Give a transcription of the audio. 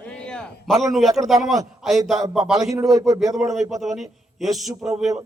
మరలా నువ్వు ఎక్కడ ధనం బలహీనుడు అయిపోయి భేదవాడు అయిపోతావని యేసు ప్రభు.